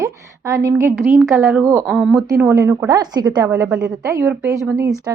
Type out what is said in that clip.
ನಿಮಗೆ green colour ಮುತ್ತಿನ ಓಲೆನೂ ಕೂಡ ಸಿಗುತ್ತೆ, ಅವೈಲೇಬಲ್ ಇರುತ್ತೆ. ಇವ್ರ ಪೇಜ್ ಬಂದು ಇನ್ಸ್ಟಾ.